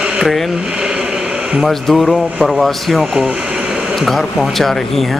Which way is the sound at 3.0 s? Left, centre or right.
Centre.